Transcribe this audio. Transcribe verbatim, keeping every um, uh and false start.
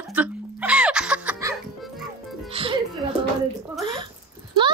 センスが問われる。この辺。